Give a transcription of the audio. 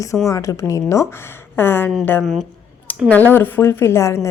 Order பண்ணியிருந்தோம். And நல்ல ஒரு ஃபுல்ஃபில்லாக இருந்தது.